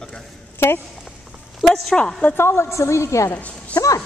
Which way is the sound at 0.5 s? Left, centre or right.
Left.